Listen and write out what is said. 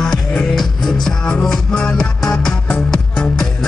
Had the time of my life.